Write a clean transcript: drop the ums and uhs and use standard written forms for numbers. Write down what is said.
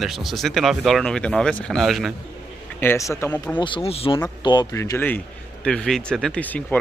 Anderson, 69 dólares 99 é sacanagem, né? Essa tá uma promoção zona top, gente, olha aí. TV de 75